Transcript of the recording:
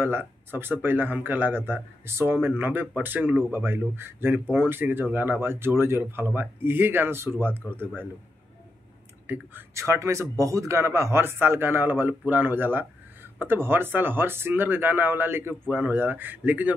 सबसे पहले हमके लागता 100 में 90% लोग बा भाई लोग जौन पवन सिंह के जो गाना बा जोड़े जोड़े फलवा, यही गाना शुरुआत करते भाई लोग। ठीक, छठ में से बहुत गाना बा, हर साल गाना वाला भाई लोग पुरान हो जाला, मतलब हर साल हर सिंगर के गाना वाला लेकिन पुरान हो जाला, लेकिन जो।